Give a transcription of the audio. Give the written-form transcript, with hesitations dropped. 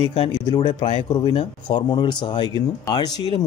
നീക്കാൻ ഇതിലൂടെ പ്രായക്കുറവിന് ഹോർമോണുകൾ സഹായിക്കുന്നു. ആഴ്ചയിൽ